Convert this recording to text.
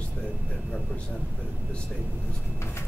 That represent the stable distribution.